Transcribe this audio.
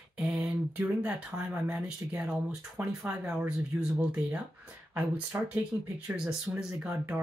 And during that time, I managed to get almost 25 hours of usable data. I would start taking pictures as soon as it got dark.